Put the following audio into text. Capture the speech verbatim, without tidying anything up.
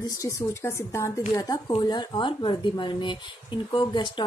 दृष्टि सोच का सिद्धांत दिया था कोहलर और वर्दिमर ने। इनको गेस्टाल्ट।